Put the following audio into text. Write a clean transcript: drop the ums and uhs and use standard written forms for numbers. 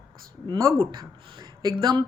मग उठा. एकदम.